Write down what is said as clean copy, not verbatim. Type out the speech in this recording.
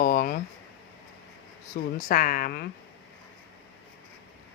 03